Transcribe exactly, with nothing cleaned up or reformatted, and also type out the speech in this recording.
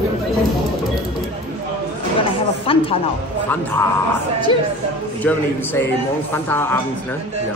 We're gonna have a Fanta now. Fanta. Cheers. In Germany we say morgens Fanta, abends, ne? Ja.